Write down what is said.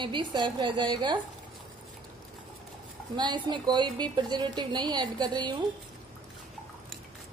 भी सेफ रह जाएगा। मैं इसमें कोई भी प्रिजर्वेटिव नहीं ऐड कर रही हूँ।